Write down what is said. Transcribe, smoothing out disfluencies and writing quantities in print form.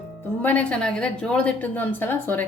ತುಂಬಾ ಚೆನ್ನಾಗಿದೆ. ಜೋಳದ ಹಿಟ್ಟದ್ದು ಒಂದು ಸಲ ಸೋರೆ.